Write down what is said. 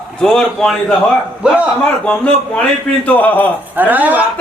જોર પાણી તો હો. બોલો. આ તમાર ગામનો પાણી પીતો હો. અરે. એની વાત.